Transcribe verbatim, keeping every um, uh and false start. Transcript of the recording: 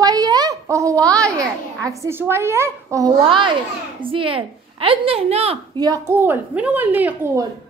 هواية، عكس شوية هواية. زين، عندنا هنا يقول، من هو اللي يقول؟